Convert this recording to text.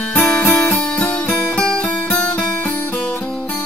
(no speech)